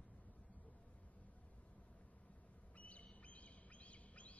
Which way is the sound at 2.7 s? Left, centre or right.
Left.